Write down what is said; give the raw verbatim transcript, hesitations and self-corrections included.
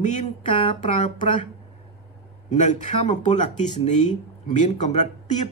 មានការប្រើប្រាស់នៅថាមពលអគ្គិសនីមានកម្រិតទាប។